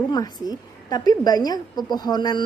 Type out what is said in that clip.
Rumah sih, tapi banyak pepohonan.